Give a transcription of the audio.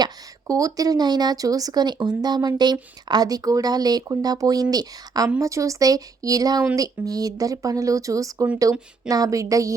కూతురినైనా చూసుకొని ఉందామంటే అది కూడా లేకుండా పోయింది. అమ్మ చూస్తే ఇలా ఉంది. మీ ఇద్దరి పనులు చూసుకుంటూ నా బిడ్డ.